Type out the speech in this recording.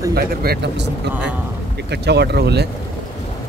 Tiger बैठना पसंद करते हैं। ये कच्चा वाटर होल है।